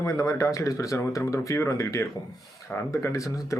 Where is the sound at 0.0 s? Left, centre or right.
Left.